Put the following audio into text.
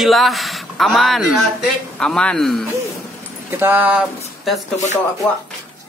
Alhamdulillah aman. Aman. Kita tes ke botol aqua.